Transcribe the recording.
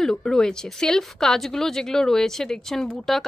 রয়েছে। সেলফ কাজগুলো যেগুলো রয়েছে দেখছেন, বুটা।